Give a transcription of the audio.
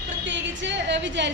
പ്രത്യേകിച്ച്.